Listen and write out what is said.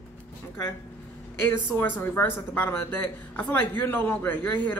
Okay. Eight of Swords in reverse at the bottom of the deck. I feel like you're no longer in your head.